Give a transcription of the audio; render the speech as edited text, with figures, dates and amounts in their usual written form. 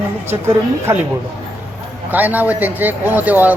चक्कर येऊन मी खाली पडलो. काय नाव आहे त्यांचे? कोण होते?